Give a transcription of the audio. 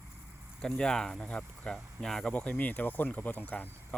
กันยานะครับก็หญ้าก็บ่ค่อยมีแต่ว่าคนก็บ่ต้องการเขา